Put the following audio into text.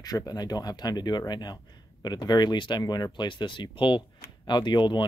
Strip, and I don't have time to do it right now. But at the very least, I'm going to replace this. So you pull out the old one.